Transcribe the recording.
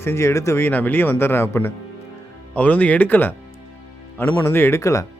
செஞ்சு எடுத்து வை, நான் வெளியே வந்துடுறேன் அப்படின்னு. அவர் வந்து எடுக்கலை, அனுமன் வந்து எடுக்கலை.